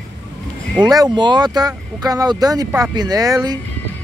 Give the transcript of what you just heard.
O Léo Mota, o canal Dani Parpinelli.